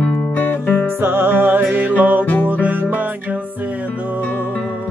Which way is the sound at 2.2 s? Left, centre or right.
Left.